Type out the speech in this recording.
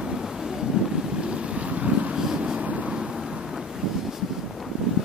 (no speech)